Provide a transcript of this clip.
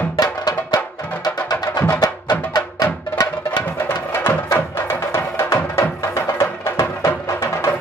(no speech)